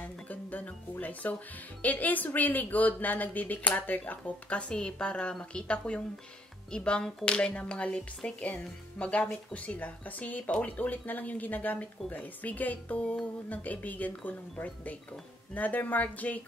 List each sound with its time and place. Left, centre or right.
0.0 s music: left
1.8 s speech: left